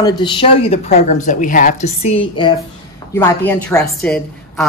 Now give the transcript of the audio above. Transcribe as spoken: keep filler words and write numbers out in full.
Wanted to show you the programs that we have to see if you might be interested.